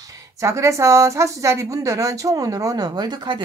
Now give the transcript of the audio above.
자, 그래서 사수자리 분들은 총운으로는 월드카드.